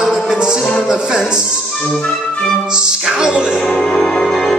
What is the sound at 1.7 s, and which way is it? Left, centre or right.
Music, centre.